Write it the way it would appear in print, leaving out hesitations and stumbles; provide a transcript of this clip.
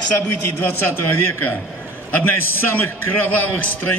Событий XX века, одна из самых кровавых страниц.